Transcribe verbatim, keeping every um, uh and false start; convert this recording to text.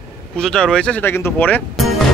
পুজোটা রয়েছে সেটা কিন্তু পড়ে।